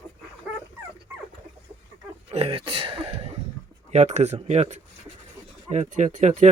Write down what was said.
Evet. Yat kızım, yat. Yat yat yat yat.